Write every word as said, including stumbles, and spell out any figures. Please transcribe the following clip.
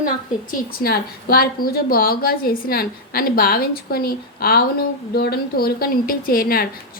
నాకు తెచ్చి ఇచ్చినారు. వారి పూజ బాగుగా చేసినాను అని భావించుకొని ఆవును దూడను తోలుకొని ఇంటికి చేరినాడు.